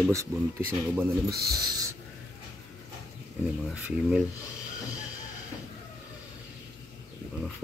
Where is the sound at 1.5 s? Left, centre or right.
Centre.